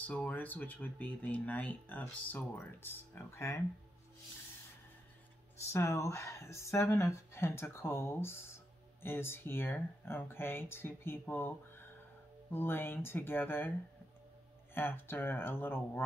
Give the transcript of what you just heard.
Swords, which would be the Knight of Swords, okay? So, Seven of Pentacles is here, okay? Two people laying together after a little